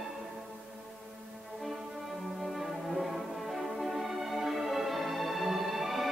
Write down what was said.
(no speech)